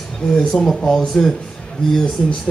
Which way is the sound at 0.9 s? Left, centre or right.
Centre.